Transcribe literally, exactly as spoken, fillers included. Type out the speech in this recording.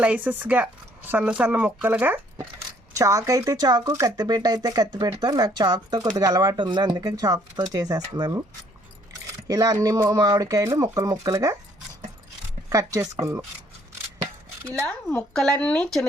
స్లైసెస్గా సన్న సన్న ముక్కలుగా, చాకు అయితే చాకు, కత్తిపీట అయితే కత్తిపీటతో. నాకు చాకుతో కొద్దిగా అలవాటు ఉంది, అందుకే చాకుతో చేసేస్తున్నాను. ఇలా అన్ని మామిడికాయలు ముక్కలు ముక్కలుగా కట్ చేసుకుందాం. ఇలా ముక్కలన్నీ చిన్న.